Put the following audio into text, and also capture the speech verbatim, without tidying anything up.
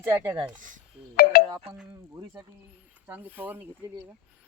Attack आहे. तर आपण भुरीसाठी चांगली फवारणी घेतलेली आहे का?